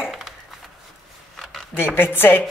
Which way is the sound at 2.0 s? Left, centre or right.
Left.